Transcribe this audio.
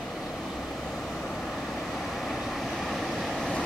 (no speech)